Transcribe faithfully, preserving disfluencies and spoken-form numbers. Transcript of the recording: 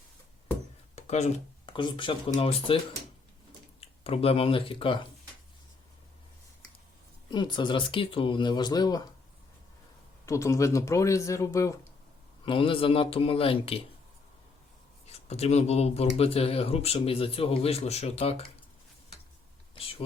Покажем, покажу спочатку на ось цих. Проблема в них яка. Ну, це зразки, то неважливо. Тут он видно, прорізи робив, але вони занадто маленькі. Їх потрібно було б робити грубшими, і за цього вийшло, що так. Що.